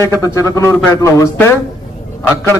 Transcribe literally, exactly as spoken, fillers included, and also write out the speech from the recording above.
వ్యతిరేకత చిలకలూరుపేటలో వస్తే అక్కడ.